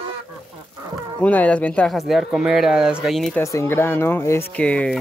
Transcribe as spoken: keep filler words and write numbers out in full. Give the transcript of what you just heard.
Una de las ventajas de dar comer a las gallinitas en grano es que